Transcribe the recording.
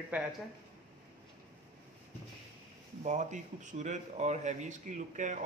Patch है, बहुत ही खूबसूरत और हैवी इसकी लुक है।